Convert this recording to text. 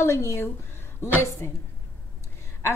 Telling you, listen, I